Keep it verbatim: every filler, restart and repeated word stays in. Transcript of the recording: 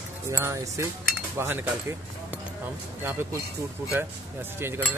तो यहाँ इससे बाहर निकाल के हम यहाँ पे कुछ टूट फूट है यहाँ से चेंज कर सकते हैं।